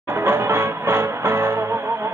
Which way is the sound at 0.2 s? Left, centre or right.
Right.